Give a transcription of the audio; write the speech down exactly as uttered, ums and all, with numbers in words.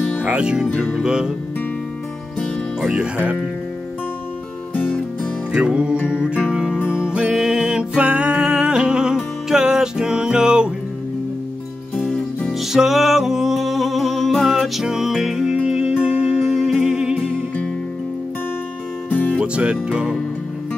How's your new love? Are you happy? You're doing fine, just to know it so much to me. What's that dog?